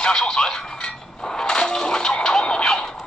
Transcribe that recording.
甲受损，我们重创目标。